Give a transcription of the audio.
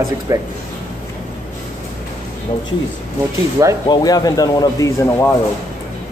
As expected. No cheese. No cheese, right? Well, we haven't done one of these in a while.